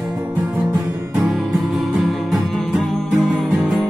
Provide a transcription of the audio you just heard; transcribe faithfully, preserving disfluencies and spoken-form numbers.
Mm.